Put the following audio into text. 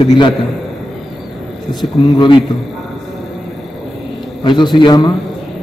Dilata, se hace como un globito. A eso se llama